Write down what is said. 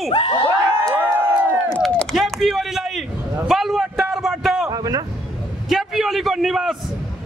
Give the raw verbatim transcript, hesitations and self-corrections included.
KP ओलीलाई बालुवाटारबाट KP ओलीको निवास।